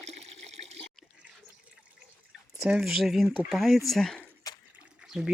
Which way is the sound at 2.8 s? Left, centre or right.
Centre.